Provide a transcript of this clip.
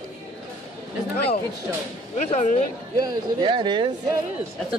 It's not a kid's show. Yes, it is. Yeah, it is. Yeah, it is. Yeah, it is. That's a